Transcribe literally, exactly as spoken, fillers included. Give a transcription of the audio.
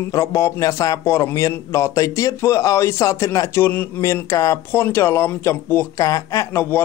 របបអ្នកសារព័ត៌មានដទៃទៀត ធ្វើឲ្យសាធារណជនមានការភ័ន្តច្រឡំចំពោះការអនុវត្ត។